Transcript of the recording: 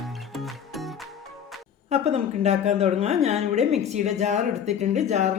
അപ്പോൾ നമുക്ക് ഉണ്ടാക്കാൻ തുടങ്ങാം. ഞാനിവിടെ മിക്സിയുടെ ജാർ എടുത്തിട്ടുണ്ട്. ജാറിൽ